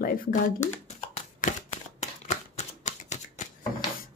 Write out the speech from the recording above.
ಲೈಫ್ಗಾಗಿ.